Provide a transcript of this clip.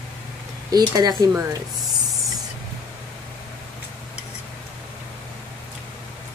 Itadakimasu.